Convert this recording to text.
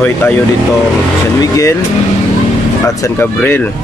Tayo dito San Miguel at San Gabriel.